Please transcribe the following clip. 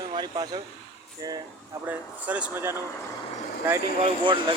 મારી પાછળ કે આપણે સરસ મજાનું લાઇટિંગવાળું બોર્ડ.